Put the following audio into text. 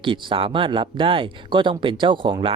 กิจสามารถรับได้ ก็ต้องเป็นเจ้าของร้าน